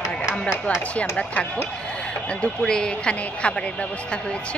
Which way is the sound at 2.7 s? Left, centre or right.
Centre.